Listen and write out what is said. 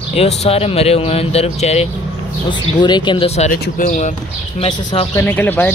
ये सारे मरे हुए हैं अंदर बेचारे, उस बोरे के अंदर सारे छुपे हुए हैं। मैं इसे साफ़ करने के लिए बाहर।